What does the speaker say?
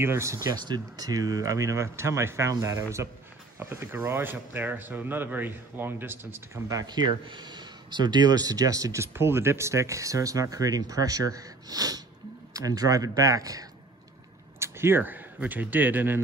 Dealer suggested to, I mean, by the time I found that, I was up at the garage up there, so not a very long distance to come back here. So dealer suggested just pull the dipstick so it's not creating pressure and drive it back here, which I did. And then